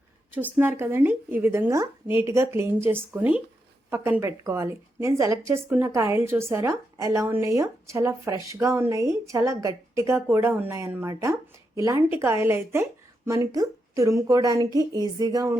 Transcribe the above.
చూస్తున్నారు కదండి, ఈ విధంగా నీట్గా క్లీన్ చేసుకుని పక్కన పెట్టుకోవాలి. నేను సెలెక్ట్ చేసుకున్న కాయలు చూసారా ఎలా ఉన్నాయో, చాలా ఫ్రెష్గా ఉన్నాయి, చాలా గట్టిగా కూడా ఉన్నాయన్నమాట. ఇలాంటి కాయలు అయితే మనకు తురుముకోవడానికి ఈజీగా.